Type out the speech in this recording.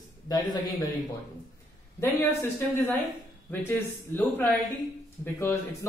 That is again very important. Then you have system design, which is low priority because it's